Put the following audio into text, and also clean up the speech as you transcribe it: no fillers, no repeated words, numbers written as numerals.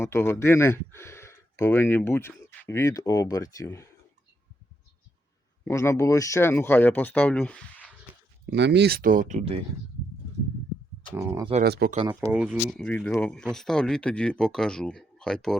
Мотогодини повинні бути від обертів. Можна було ще, ну хай я поставлю на місто туди. О, а зараз поки на паузу відео поставлю і тоді покажу. Хай по.